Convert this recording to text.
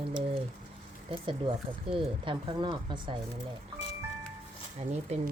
เลย ถ้าสะดวกก็คือทำข้างนอกมาใส่นั่นแหละ อันนี้เป็น